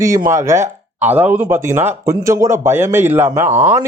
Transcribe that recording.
தைரியமாக, அதாவது பார்த்தீங்கன்னா கொஞ்சம் கூட பயமே இல்லாமல்.